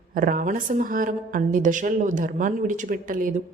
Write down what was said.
రావణ సంహారం అన్ని దశల్లో ధర్మాన్ని విడిచిపెట్టలేదు.